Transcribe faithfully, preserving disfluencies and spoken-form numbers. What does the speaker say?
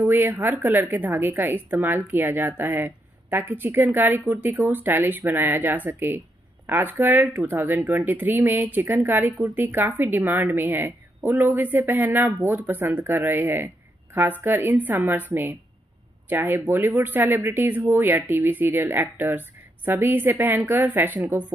हुए हर कलर के धागे का इस्तेमाल किया जाता है ताकि चिकनकारी कुर्ती को स्टाइलिश बनाया जा सके। आजकल दो हज़ार तेईस में चिकनकारी कुर्ती काफ़ी डिमांड में है और लोग इसे पहनना बहुत पसंद कर रहे हैं, खासकर इन समर्स में। चाहे बॉलीवुड सेलिब्रिटीज़ हो या TV serial actors, सभी इसे पहनकर फैशन को।